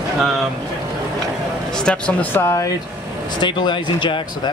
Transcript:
Steps on the side, stabilizing jack, so that